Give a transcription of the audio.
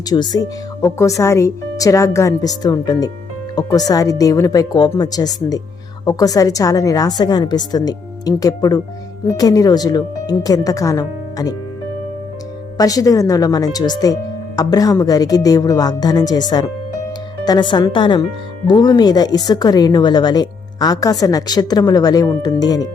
చూసి ఒక్కోసారి చిరాగ్గా అనిపిస్తూ ఉంటుంది. ఒక్కోసారి దేవునిపై కోపం వచ్చేస్తుంది. ఒక్కోసారి చాలా నిరాశగా అనిపిస్తుంది. ఇంకెప్పుడు, ఇంకెన్ని రోజులు, ఇంకెంతకాలం అని. పరిశుద్ధ గ్రంథంలో మనం చూస్తే అబ్రహాము గారికి దేవుడు వాగ్దానం చేశారు. తన సంతానం భూమి మీద ఇసుక రేణువుల వలె, ఆకాశ నక్షత్రముల వలె ఉంటుంది అని.